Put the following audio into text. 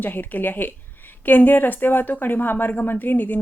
जाहीर केली आहे. केंद्रीय रस्ते वाहतूक आणि महामार्ग मंत्री नितीन.